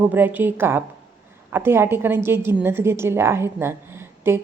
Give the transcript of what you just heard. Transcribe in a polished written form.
खोबऱ्याचे काप. आता या ठिकाणी जे जिन्नस घेतलेले आहेत ना ते.